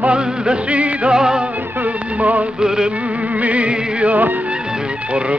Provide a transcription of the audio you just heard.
Maldecida, madre mía, por